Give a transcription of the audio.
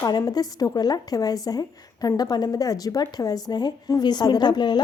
पाण्यामध्येच ढोकळ्याला ठेवायचं आहे, थंड पाण्यामध्ये अजिबात ठेवायचं नाही. 20 मिनिटं आपल्याला.